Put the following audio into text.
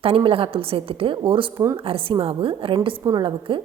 தனி மிளகாத்தூள் சேர்த்துட்டு 1 ஸ்பூன் அரிசி மாவு, 2 ஸ்பூன் அளவுக்கு.